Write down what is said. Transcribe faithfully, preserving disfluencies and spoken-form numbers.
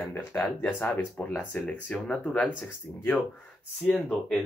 Neandertal, ya sabes, por la selección natural se extinguió, siendo el